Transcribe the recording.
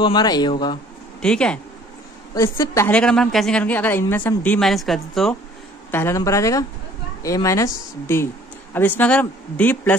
वो हमारा ए होगा, ठीक है। और इससे पहले का नंबर हम कैसे करेंगे, अगर इनमें से हम डी माइनस कर दें तो पहला नंबर आ जाएगा ए माइनस डी। अब इसमें अगर हम डी प्लस।